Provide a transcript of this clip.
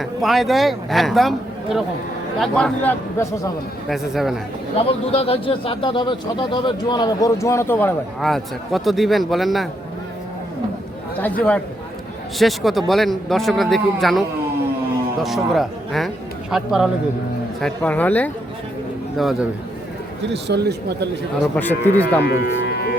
পায়ে দেয়। একদম এরকম একবার নিলে বেচা যাবে না। বেচা যাবে না। কেবল দু দাঁত হচ্ছে, চার দাঁত হবে, ছ দাঁত হবে, জোয়ান হবে, গরু জোয়ান হতে পারে ভাই। আচ্ছা, কত দিবেন বলেন না? চাইছি ভাই একটু। শেষ কত বলেন, দর্শকরা দেখুক জানুক। দর্শকরা? হ্যাঁ। 60 পার হলে দিয়ে দেবে। 60 পার হলে দেওয়া যাবে। 30, 40, 45। আর পাশে 30 দাম বলছে।